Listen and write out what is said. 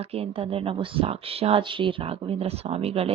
ಯಾಕೆ ಅಂತಂದರೆ ನಾವು ಸಾಕ್ಷಾತ್ ಶ್ರೀ ರಾಘವೇಂದ್ರ ಸ್ವಾಮಿಗಳೇ.